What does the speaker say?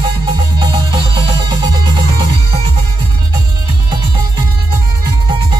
(no speech)